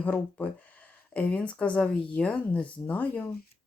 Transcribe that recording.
Групи. Він сказав: "Я не знаю".